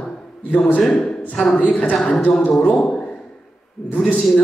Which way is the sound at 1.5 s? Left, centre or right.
Left.